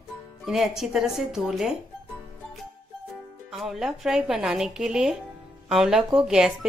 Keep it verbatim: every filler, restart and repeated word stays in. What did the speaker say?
इन्हें अच्छी तरह से धो लें। आंवला फ्राई बनाने के लिए आंवला को गैस पे।